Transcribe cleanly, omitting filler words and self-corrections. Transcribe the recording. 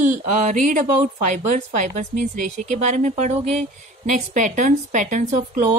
Read about fibres. Fibres means रेशे के बारे में पढ़ोगे। Next patterns, patterns of cloth.